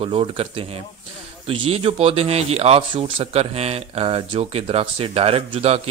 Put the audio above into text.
Load करते हैं। तो ये जो पौधे हैं ये ऑफ शूट सक्कर हैं जो कि दरख्त से डायरेक्ट जुदा किए।